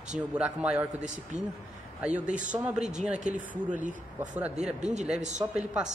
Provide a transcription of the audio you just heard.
Tinha um buraco maior que o desse pino. Aí eu dei só uma bridinha naquele furo ali, com a furadeira bem de leve, só para ele passar.